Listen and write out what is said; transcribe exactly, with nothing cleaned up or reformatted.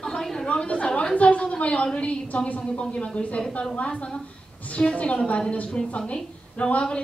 होइन, रविन्द्र सर रविन्द्र सरसँग त मैले अलरेडी चङ्गे सँगै पङ्केमा गरिसकेँ, तर उहाँसँग सेयर चाहिँ गर्नु पाएको थिएन स्क्रिनसँगै र उहाँ पनि।